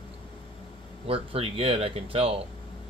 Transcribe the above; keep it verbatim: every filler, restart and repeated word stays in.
Worked pretty good, I can tell.